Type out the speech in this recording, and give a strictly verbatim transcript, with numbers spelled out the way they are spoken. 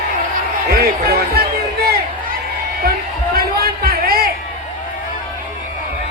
ए पैलवान. निर्णय पण पैलवान पारे.